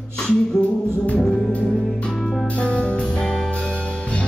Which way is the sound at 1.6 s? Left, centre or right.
Centre.